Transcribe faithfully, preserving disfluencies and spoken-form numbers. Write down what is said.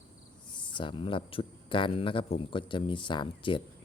สำหรับชุดกันนะครับผมก็จะมี สามเจ็ด